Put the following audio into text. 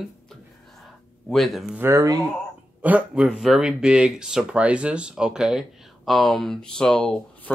With very big surprises, okay? So